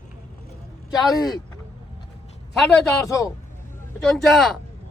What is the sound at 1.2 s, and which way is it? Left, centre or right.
Speech, centre.